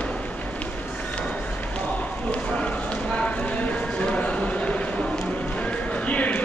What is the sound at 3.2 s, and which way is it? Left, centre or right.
Clip-clop, left.